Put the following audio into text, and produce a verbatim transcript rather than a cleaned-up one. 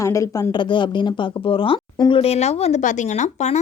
Handle பண்ணுறது அப்படின்னு பார்க்க போகிறோம். உங்களுடைய லவ் வந்து பார்த்தீங்கன்னா பணம்.